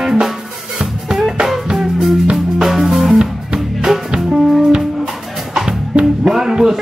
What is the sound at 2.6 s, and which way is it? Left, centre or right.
Music, centre.